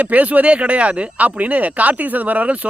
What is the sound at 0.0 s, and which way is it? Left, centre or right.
Speech, right.